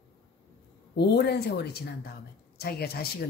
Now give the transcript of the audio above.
오랜 세월이 지난 다음에 자기가 자식을